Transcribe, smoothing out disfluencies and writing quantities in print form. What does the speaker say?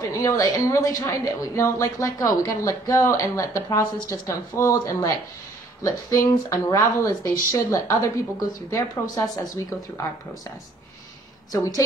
And, you know, like, and really trying to, you know, like let go. We got to let go and let the process just unfold and let things unravel as they should. Let other people go through their process as we go through our process. So we take